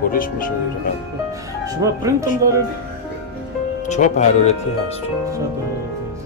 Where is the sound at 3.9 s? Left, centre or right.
Left.